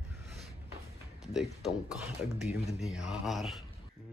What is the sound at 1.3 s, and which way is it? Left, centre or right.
Speech, centre.